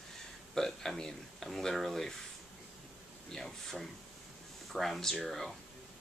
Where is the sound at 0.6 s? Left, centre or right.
Centre.